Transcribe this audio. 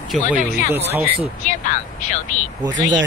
就会有一个超市。肩膀、手臂。我正在。